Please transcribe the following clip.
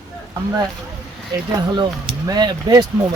আমরা এটা হলো বেস্ট মোমেন্ট।